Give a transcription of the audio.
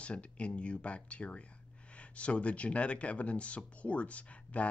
In eubacteria. So the genetic evidence supports that.